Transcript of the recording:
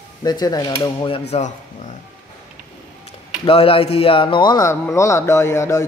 Đây trên này là đồng hồ hẹn giờ. Đời này thì nó là đời.